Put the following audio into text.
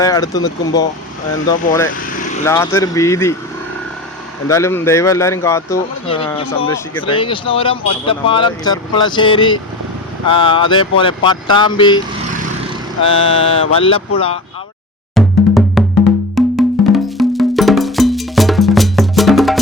അടുത്ത് നിൽക്കുമ്പോൾ എന്തോ പോലെ വല്ലാത്തൊരു ഭീതി. എന്തായാലും ദൈവം എല്ലാവരും കാത്തു സംരക്ഷിക്കട്ടെ. ശ്രീകൃഷ്ണപുരം, ഒറ്റപ്പാലം, ചെർപ്പുളശ്ശേരി, അതേപോലെ പട്ടാമ്പി, വല്ലപ്പുഴ.